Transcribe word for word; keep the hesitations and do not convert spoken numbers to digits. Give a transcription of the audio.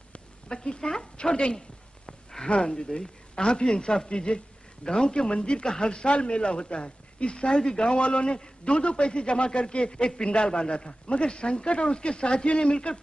वकील साहब छोड़ दो इन्हें। हाँ अंजू देवी, आप ही इंसाफ कीजिए। गांव के मंदिर का हर साल मेला होता है। इस साल भी गांव वालों ने दो दो पैसे जमा करके एक पिंडाल बांधा था, मगर संकट और उसके साथियों ने मिलकर।